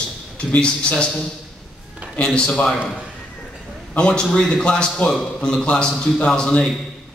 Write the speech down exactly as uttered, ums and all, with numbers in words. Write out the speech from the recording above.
To be successful and a survivor. I want to read the class quote from the class of two thousand eight.